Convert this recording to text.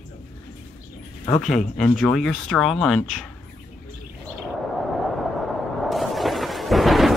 Okay, enjoy your straw lunch.